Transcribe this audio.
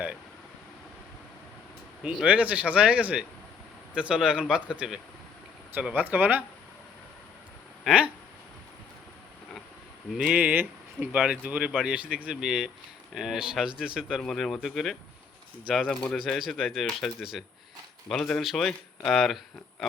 হয়ে গেছে, সাজা হয়ে গেছে। তো চলো এখন ভাত খেতে হবে। চলো ভাত খাবা না? হ্যাঁ, মেয়ে বাড়ি দুপুরে বাড়ি এসে দেখেছে মেয়ে সাজতেছে তার মনের মতো করে, যা যা মনে চাইছে তাই তাই সাজতেছে। ভালো থাকেন সবাই। আর।